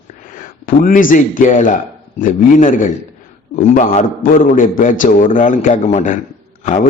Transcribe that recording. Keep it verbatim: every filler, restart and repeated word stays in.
புல்லிசை கேளா, இந்த வீணர்கள் ரொம்ப அற்பருடைய பேச்சை ஒரு நாளும் கேட்க மாட்டார். அவர்.